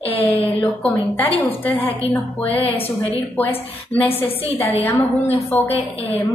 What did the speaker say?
los comentarios ustedes aquí nos pueden sugerir, pues necesita, digamos, un enfoque.